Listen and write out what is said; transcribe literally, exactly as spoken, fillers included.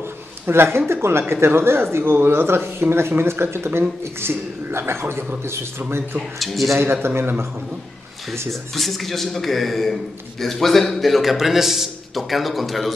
La gente con la que te rodeas, digo, la otra Jimena Giménez Cacho también, la mejor, yo creo que es su instrumento. Sí, sí, Iraida también la mejor, ¿no? Felicidades. Pues es que yo siento que después de, de lo que aprendes tocando contra los